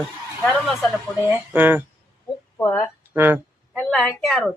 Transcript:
ಗರಂ ಮಸಾಲೆ ಪುಡಿ, ಉಪ್ಪು ಎಲ್ಲ ಹಾಕಿ ಆರೋದು.